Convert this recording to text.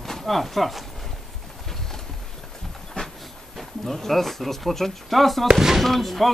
A, czas. No, czas rozpocząć. Czas rozpocząć.